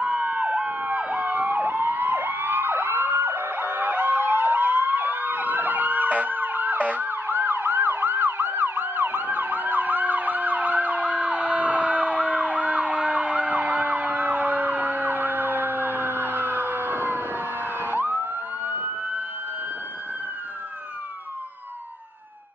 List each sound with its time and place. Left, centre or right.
0.0 s emergency vehicle: right